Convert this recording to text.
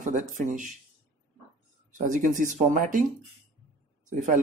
After that, finish. So as you can see, it's formatting. So if I